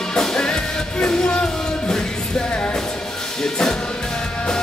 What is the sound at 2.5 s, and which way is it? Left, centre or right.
Music, left.